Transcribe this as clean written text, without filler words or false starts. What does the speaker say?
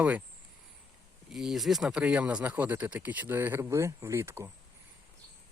І, звісно, приємно знаходити такі чудові гриби влітку.